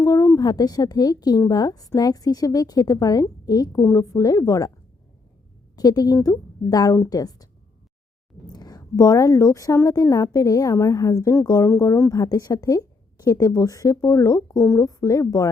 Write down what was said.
গরম ভাতের সাথে কিংবা স্ন্যাক্স হিসেবে খেতে পারেন এই কুমড়ো ফুলের বড়া। খেতে কিন্তু দারুণ টেস্ট। বড়ার লোভ সামলাতে না পেরে আমার হাজবেন্ড গরম গরম ভাতের সাথে খেতে বসে পড়লো কুমড়ো ফুলের বড়া।